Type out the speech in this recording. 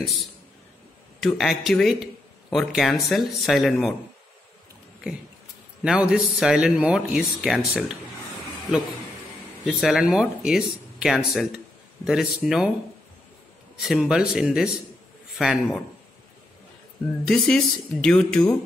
To activate or cancel silent mode. Okay, now this silent mode is cancelled. Look, this silent mode is cancelled. There is no symbols in this fan mode. This is due to